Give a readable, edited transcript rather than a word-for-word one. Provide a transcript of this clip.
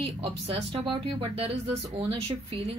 Obsessed about you, but there is this ownership feeling.